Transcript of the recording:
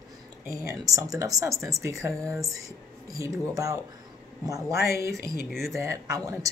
And something of substance, because he knew about my life and he knew that I wanted to.